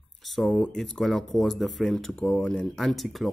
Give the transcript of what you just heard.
So it's gonna cause the frame to go on an anti-clockwise.